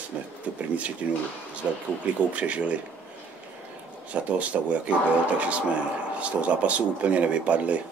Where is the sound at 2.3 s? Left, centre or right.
Right.